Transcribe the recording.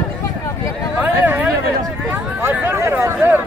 Hazırdır, hazır.